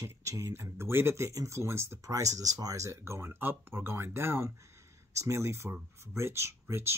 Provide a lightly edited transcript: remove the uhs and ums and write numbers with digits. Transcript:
chain, and the way that they influence the prices as far as it going up or going down is mainly for rich, rich,